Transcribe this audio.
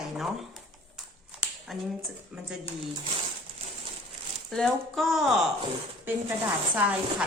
เนาะ อันนี้มันจะดี แล้วก็ เป็นกระดาษทรายขัด